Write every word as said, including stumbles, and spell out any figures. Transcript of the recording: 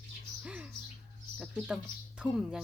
ก็คือต้องทุ่มอย่าง